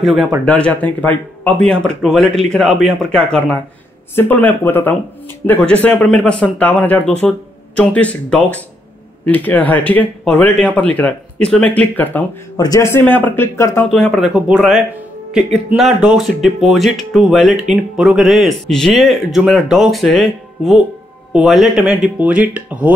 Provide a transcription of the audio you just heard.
लोग यहाँ पर डर जाते हैं कि भाई अब यहाँ पर वॉलेट लिख रहा है, अब यहाँ पर क्या करना है। सिंपल मैं आपको बताता हूँ। देखो जैसे यहाँ पर मेरे पास 57,234 डॉग्स लिख है, ठीक है, और वॉलेट यहाँ पर लिख रहा है, इस पर मैं क्लिक करता हूँ और जैसे ही मैं यहाँ पर क्लिक करता हूँ तो यहाँ पर देखो बोल रहा है कि इतना dogs deposit to wallet in progress। ये जो मेरा डॉग्स है वो वॉलेट में डिपॉजिट हो।